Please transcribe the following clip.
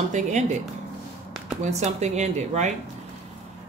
Something ended. When something ended, right?